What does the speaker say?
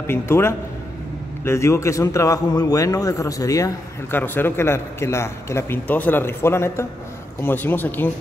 Pintura. Les digo que es un trabajo muy bueno de carrocería. El carrocero que la pintó se la rifó, la neta. Como decimos aquí.